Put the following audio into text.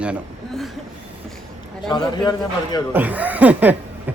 ഞാനും. അതറിയാണ് ഞാൻ പറഞ്ഞു.